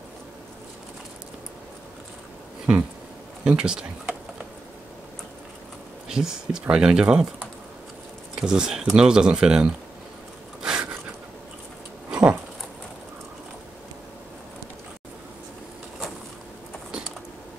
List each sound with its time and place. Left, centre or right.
3.4 s speech: centre
6.0 s speech: centre
8.4 s speech: centre
10.6 s a sound: centre
12.1 s dog: centre